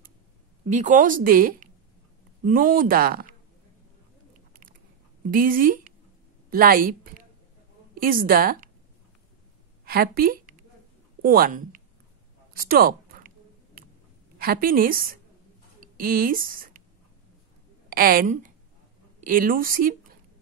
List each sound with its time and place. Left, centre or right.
0.7 s speech: centre
5.3 s a woman's voice: right
9.8 s a woman's voice: right
12.5 s a sound: right
14.4 s speech: right
17.8 s a woman's voice: right